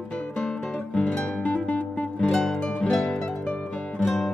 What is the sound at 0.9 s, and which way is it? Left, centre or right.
Music, left.